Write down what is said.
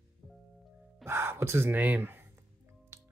What's his name?